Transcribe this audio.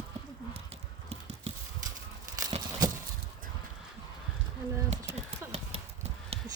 Eller alltså köpa.